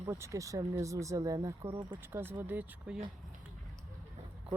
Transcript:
Коробочки ще внизу зелена коробочка з водичкою.